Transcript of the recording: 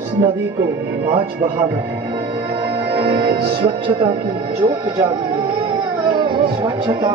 नदी को आज बहाना है। स्वच्छता की ज्योत जागी रहे, स्वच्छता।